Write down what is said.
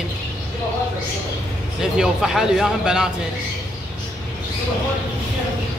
نثيه وفحل وياهم بناتهن.